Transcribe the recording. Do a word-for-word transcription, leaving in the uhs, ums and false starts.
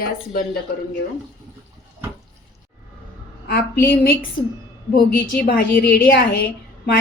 Gas बंद करून घेऊ. आपली मिक्स भोगीची भाजी रेडी आहे.